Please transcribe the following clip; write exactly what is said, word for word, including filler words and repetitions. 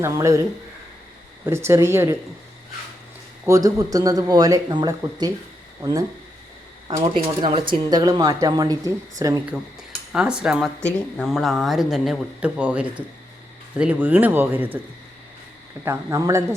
നമ്മളെ ഒരു ഒരു ചെറിയൊരു കൊതു കുത്തുന്നത് പോലെ നമ്മളെ കുത്തി ഒന്ന് അങ്ങോട്ടും ഇങ്ങോട്ടും നമ്മളെ ചിന്തകൾ മാറ്റാൻ വേണ്ടിയിട്ട് ശ്രമിക്കും. ആ ശ്രമത്തിൽ നമ്മളാരും തന്നെ വിട്ടു പോകരുത്, അതിൽ വീണ് പോകരുത് കേട്ടോ. നമ്മളെന്താ.